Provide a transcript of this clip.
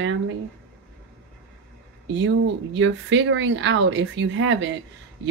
Family. You're figuring out, if you haven't,